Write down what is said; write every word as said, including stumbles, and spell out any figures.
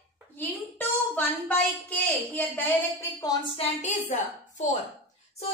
into one by K. Here dielectric constant is four. So